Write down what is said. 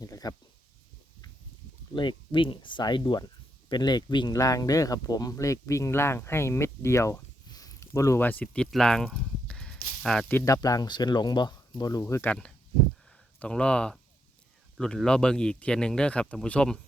นี่แหละครับ เลขวิ่งสายด่วน เป็นเลขวิ่งล่างเด้อครับผมเลขวิ่งล่างให้เม็ดเดียว บ่รู้ว่าสิติดล่าง ติดดับล่างเฉินหลงบ่บ่รู้คือกัน ต้องรอ ลุ้นรอเบิ่งอีกเทียหนึ่งเด้อครับท่านผู้ชม